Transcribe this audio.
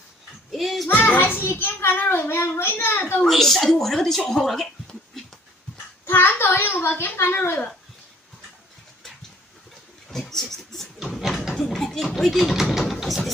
ꯏꯁ, ꯃꯥꯅ ꯍꯥꯏꯁꯤ ꯀꯩꯝ ꯀꯥꯟꯅꯔꯣꯏ, ꯃꯌꯥꯝ ꯂꯣꯏꯅ ꯇꯧꯔꯤ꯫ ꯏꯁ, ꯑꯗꯨ ꯑꯣꯏꯔꯒꯗꯤ ꯁꯨꯝ ꯍꯧꯔꯒꯦ꯫ ꯊꯥ ꯑꯃ ꯇꯧꯔ ꯌꯦꯡꯉꯨꯕ, ꯀꯩꯝ ꯀꯥꯟꯅꯔꯣꯏꯕ꯫